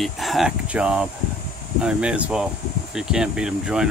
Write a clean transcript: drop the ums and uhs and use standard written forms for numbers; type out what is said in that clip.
Hack job. I may as well, if you can't beat them, join.